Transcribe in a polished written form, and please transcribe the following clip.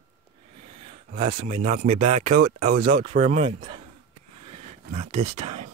Last time they knocked me back out, I was out for a month. Not this time.